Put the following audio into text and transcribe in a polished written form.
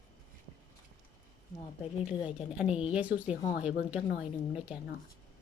ห่อไปเรื่อยๆจ้ะอันนี้ยายสุสิห่อให้เบิ่งจักหน่อยหนึ่งนะจ๊ะเนาะ